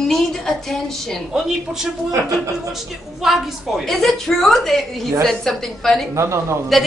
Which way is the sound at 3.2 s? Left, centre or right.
Centre.